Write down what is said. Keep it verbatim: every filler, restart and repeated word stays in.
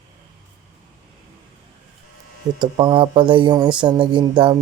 Ito pa nga pala yung isa naging dami.